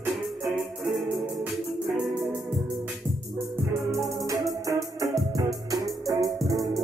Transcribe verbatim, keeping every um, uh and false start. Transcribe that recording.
(no speech)